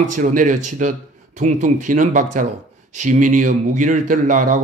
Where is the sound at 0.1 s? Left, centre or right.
Right.